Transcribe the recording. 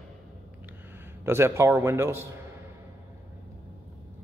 Does have power windows.